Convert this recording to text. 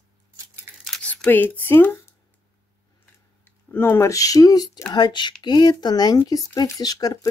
Спиці номер 6, гачки, тоненькі спиці.